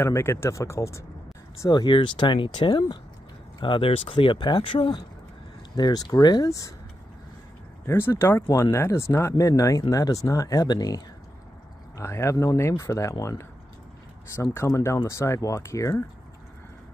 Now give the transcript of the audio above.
Gotta make it difficult. So here's Tiny Tim. There's Cleopatra. There's Grizz. There's a dark one. That is not Midnight, and that is not Ebony. I have no name for that one. Some coming down the sidewalk here.